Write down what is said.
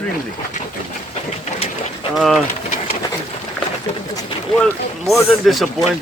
Really? Well, more than disappointed.